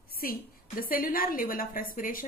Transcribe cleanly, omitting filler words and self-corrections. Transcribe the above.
See, the cellular level of respiration.